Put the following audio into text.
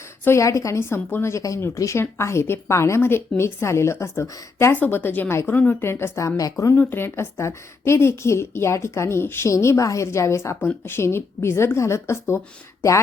So या ठिकाणी संपूर्ण जे काही न्यूट्रिशन आहे ते पाण्यामध्ये मिक्स झालेलं असतं. त्यासोबतच जे मायक्रोन्युट्रिएंट असतात, मॅक्रोन्युट्रिएंट असतात, ते देखील या ठिकाणी शेणी बाहेर ज्यावेळेस आपण शेणी भिजत घालत असतो त्या.